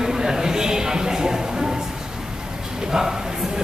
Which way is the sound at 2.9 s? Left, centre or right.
Centre.